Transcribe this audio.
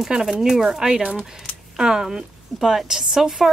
Kind of a newer item, but so far